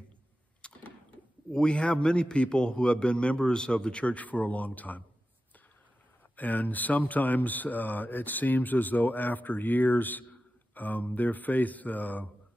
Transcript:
We have many people who have been members of the church for a long time. And sometimes it seems as though after years, their faith